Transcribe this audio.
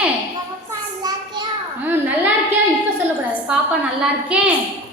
நல்லா இருக்கியா? இப்போ சொல்லக்கூடாது. பாப்பா நல்லா இருக்கேன்.